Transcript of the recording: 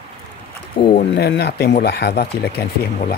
ونعطي ملاحظات إذا كان فيه ملاحظات.